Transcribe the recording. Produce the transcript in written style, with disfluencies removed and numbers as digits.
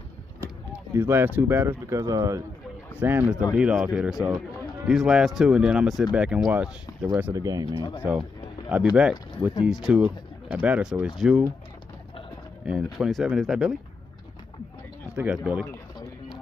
These last two batters, because Sam is the leadoff hitter, so these last two, and then I'm gonna sit back and watch the rest of the game, man. So I'll be back with these two at batters. So it's Jew and 27. Is that Billy? I think that's Billy.